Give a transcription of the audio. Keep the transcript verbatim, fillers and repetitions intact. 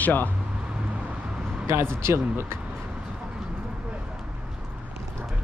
Sure. Guys are chilling, look.